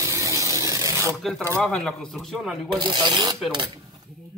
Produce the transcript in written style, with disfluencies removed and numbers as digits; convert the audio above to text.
Porque él trabaja en la construcción, al igual yo también, pero.